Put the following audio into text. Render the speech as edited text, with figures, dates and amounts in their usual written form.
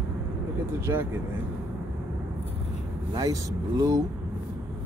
Look at the jacket, man. Nice blue.